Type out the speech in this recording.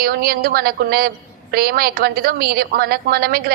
దేవుని యందు మనకున్న ప్రేమ ఎటువంటిదో మీరే మనకు మనమే.